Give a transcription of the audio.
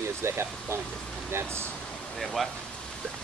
Is they have to find it, and that's They have what?